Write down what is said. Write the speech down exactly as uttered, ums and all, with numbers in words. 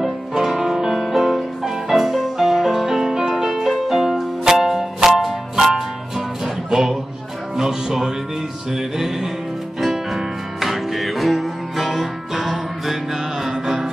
Sin vos no soy ni seré más que un montón de nada.